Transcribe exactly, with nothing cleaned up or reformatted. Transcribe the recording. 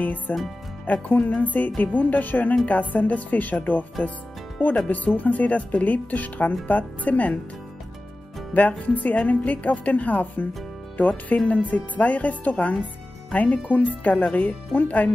Genießen. Erkunden Sie die wunderschönen Gassen des Fischerdorfes oder besuchen Sie das beliebte Strandbad Zement. Werfen Sie einen Blick auf den Hafen. Dort finden Sie zwei Restaurants, eine Kunstgalerie und ein